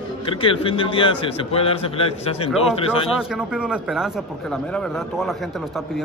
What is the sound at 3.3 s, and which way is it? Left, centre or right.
A man's voice, centre.